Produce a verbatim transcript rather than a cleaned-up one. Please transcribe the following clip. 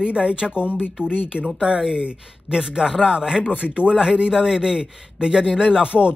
Herida hecha con un bisturí que no está eh, desgarrada. Ejemplo, si tú ves las heridas de, de, de Yanilé en la foto.